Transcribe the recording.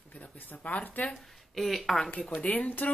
Anche da questa parte e anche qua dentro.